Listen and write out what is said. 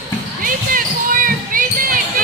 Defense, Warriors, be big.